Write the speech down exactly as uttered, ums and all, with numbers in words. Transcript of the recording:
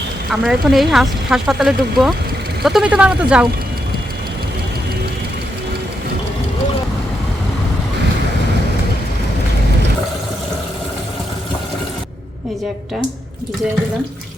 আমরা এখন এই হাসপাতালে ঢুকবো, তো তুমি তোমার মতো যাও। এই যে একটা ভিজিয়ে দিলাম।